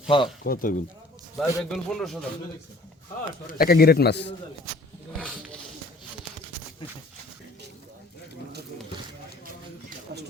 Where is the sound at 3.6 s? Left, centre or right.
Left.